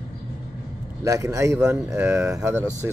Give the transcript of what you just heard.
لكن أيضا هذا القصيص.